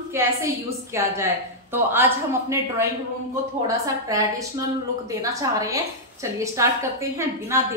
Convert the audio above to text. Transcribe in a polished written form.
कैसे यूज किया जाए। तो आज हम अपने ड्राइंग रूम को थोड़ा सा ट्रेडिशनल लुक देना चाह रहे हैं। चलिए स्टार्ट करते हैं बिना।